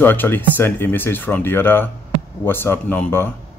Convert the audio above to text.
To actually send a message from the other WhatsApp number.